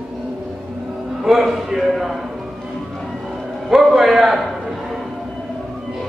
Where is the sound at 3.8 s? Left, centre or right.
Centre.